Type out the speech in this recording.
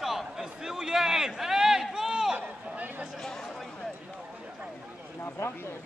Ej, z tyłu jest! Ej, dwóch! Na bramkę.